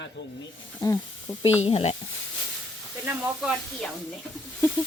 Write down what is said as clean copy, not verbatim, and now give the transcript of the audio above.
ทุ่งนี้ กูปีหั่นแหละ เป็นน้ำหมอกรเกี่ยวนี่แหละ